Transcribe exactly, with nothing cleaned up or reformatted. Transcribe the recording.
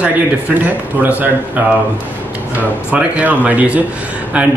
Idea different है, थोड़ा सा फ़र्क है आम आइडिया से। एंड।